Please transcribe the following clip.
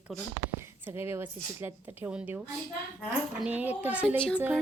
करून सगळे व्यवस्थित तिथल्या तिथं ठेवून देऊ. आणि एकतर शिलाईचं.